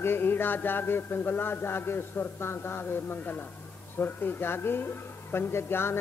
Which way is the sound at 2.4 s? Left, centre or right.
Left.